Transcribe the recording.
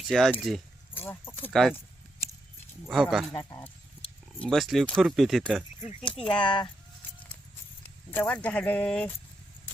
आजी काय हो का? बसली खुरपी तिथं. किती या गवत झाले.